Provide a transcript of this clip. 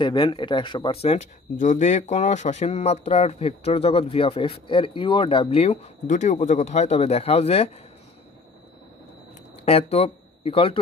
7, এটা 100%। যদি কোনো সসীম মাত্রার ভেক্টর জগৎ V of F এর U O W দুটি উপজগৎ হয়, তবে দেখাও যে এত ইকুয়াল টু।